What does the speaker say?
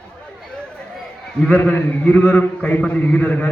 இவர்கள் இருவரும் கைப்பந்து வீரர்கள்.